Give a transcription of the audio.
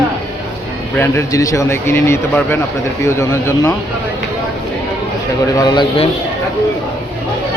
ব্র্যান্ডের জিনিস এখান থেকে কিনে নিতে পারবেন আপনাদের প্রিয়জনের জন্য। আশা করি ভালো লাগবে।